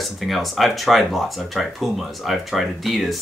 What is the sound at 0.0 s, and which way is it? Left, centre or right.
Speech, centre.